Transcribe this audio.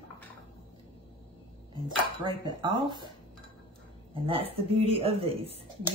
And scrape it off. And that's the beauty of these.